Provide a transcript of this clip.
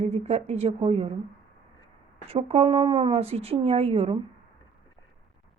Dikkatlice koyuyorum. Çok kalın olmaması için yayıyorum.